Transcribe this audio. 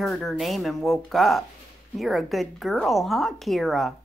Heard her name and woke up. You're a good girl, huh, Kira?